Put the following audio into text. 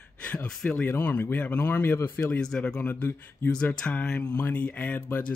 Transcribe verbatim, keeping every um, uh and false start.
Affiliate army. We have an army of affiliates that are gonna do use their time, money, ad budgets.